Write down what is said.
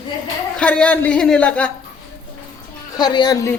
खारी आणली हिनेला का? खारी आणली.